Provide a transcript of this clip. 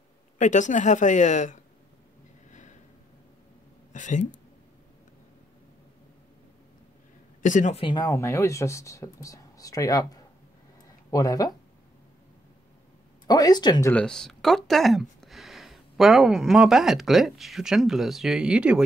Wait, doesn't it have a thing? Is it not female or male? It's just straight up whatever. Oh, it is genderless. God damn. Well, my bad, Glitch. You're genderless. You do what